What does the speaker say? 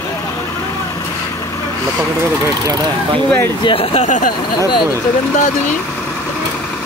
पकड़ के तो बैठ जा रहा है। क्यों बैठ जा? बैठ तो गंदा आदमी।